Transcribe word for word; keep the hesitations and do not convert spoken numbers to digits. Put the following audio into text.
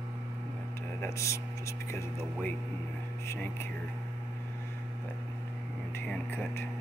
But uh, that's just because of the weight and the shank here. But and hand cut.